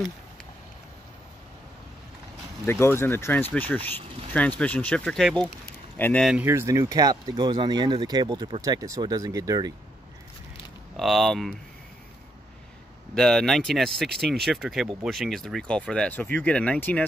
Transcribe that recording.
That goes in the transmission shifter cable, and then here's the new cap that goes on the end of the cable to protect it so it doesn't get dirty. The 19S16 shifter cable bushing is the recall for that. So if you get a 19S